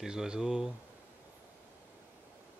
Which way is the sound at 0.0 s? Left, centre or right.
Centre.